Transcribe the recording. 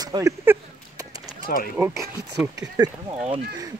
Sorry. Okay, it's okay. Come on.